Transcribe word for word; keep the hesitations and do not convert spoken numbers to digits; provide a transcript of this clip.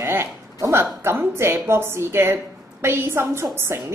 咁啊，感謝博士嘅悲心促成。